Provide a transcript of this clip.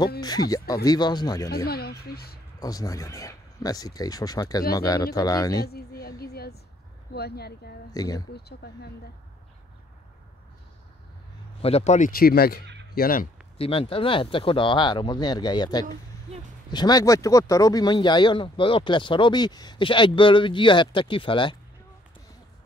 Hopp, figyelj, a Viva az nagyon él. Az nagyon friss. Az nagyon él. Messzike is most már kezd magára találni. A Gizi az volt nyárigálva. Igen. Úgy sokat nem, de... Majd a Palicsi meg... Ja nem, ti mehettek oda a háromhoz, nyergeljetek. Jó. És ha megvagytok ott a Robi, mindjárt jön, vagy ott lesz a Robi, és egyből jöhettek kifele.